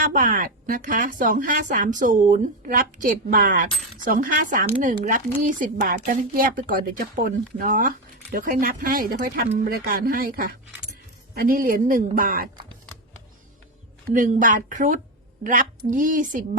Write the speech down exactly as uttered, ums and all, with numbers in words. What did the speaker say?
บาทนะคะสองห้าสามศูนย์รับเจ็ดบาทสองห้าสามหนึ่งรับยี่สิบบาทตอนนี้แยกไปก่อนเดี๋ยวจะปนเนาะเดี๋ยวค่อยนับให้เดี๋ยวค่อยทำรายการให้ค่ะ อันนี้เหรียญหนึ่งบาท หนึ่งบาทครุฑรับยี่สิบ